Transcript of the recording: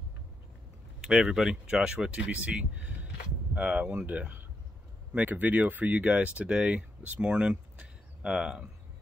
Hey everybody, Joshua TBC. I wanted to make a video for you guys today, this morning.